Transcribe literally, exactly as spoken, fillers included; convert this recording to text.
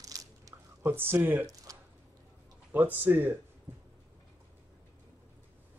Let's see it. Let's see it.